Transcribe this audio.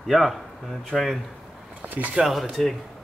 Yeah, I'm going to try and teach Kyle how to TIG.